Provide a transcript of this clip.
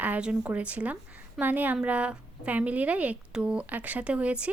আয়োজন করেছিলাম, মানে আমরা ফ্যামিলিরাই একটু একসাথে হয়েছি।